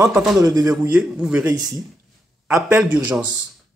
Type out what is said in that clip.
En tentant de le déverrouiller, vous verrez ici, appel d'urgence.